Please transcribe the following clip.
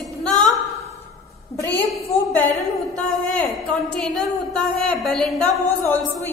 जितना ब्रेव वो बैरल होता है, कंटेनर होता है, Belinda was also.